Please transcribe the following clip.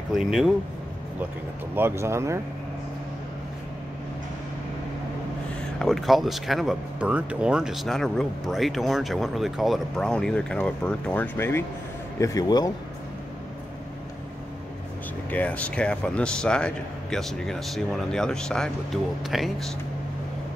New. Looking at the lugs on there. I would call this kind of a burnt orange. It's not a real bright orange. I wouldn't really call it a brown either. Kind of a burnt orange maybe, if you will. See a gas cap on this side. I'm guessing you're going to see one on the other side with dual tanks.